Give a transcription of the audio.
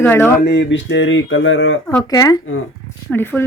ಲಾಲಿ, Bisleri colour. Okay, ನೋಡಿ, full.